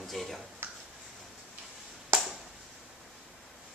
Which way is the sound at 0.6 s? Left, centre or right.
Right.